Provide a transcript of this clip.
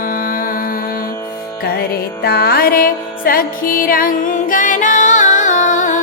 ಕರೆತಾರೆ ಸಖಿ ರಂಗನ.